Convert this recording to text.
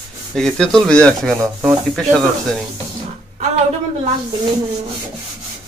এই তেঁতুল ভিজে রাখছে কেন? তোমার কি প্রেশার উঠছে নি? আল্লাহ, ওটার মধ্যে লাগবে না।